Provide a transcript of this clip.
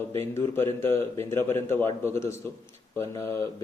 बेंद्रापर्यंत वाट बघत असतो, पण.